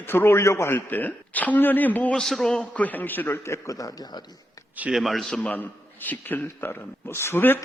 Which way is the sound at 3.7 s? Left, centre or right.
Left.